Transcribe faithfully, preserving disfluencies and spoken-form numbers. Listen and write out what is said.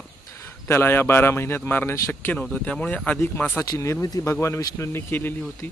त्याला या बारा महिन्यात मारणे शक्य नव्हतं. त्यामुळे अधिक मासाची निर्मिती भगवान विष्णूंनी केलेली होती.